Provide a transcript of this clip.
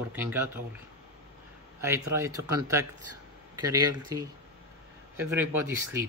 Working at all. I try to contact Creality, everybody sleep.